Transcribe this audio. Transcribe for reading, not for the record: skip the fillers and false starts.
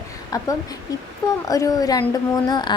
അപ്പം ഇപ്പം ഒരു 2-3.